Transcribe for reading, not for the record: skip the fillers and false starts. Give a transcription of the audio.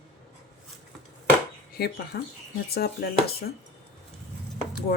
हे पहा, ह्याचं आपल्याला असं गोळा.